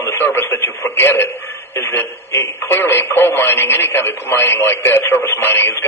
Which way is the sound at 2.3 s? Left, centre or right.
Left.